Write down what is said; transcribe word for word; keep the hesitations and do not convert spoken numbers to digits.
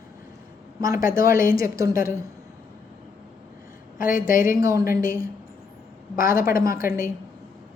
మన పెద్దవాళ్ళు ఏం చెప్తుంటారు? అరే ధైర్యంగా ఉండండి, బాధపడమాకండి.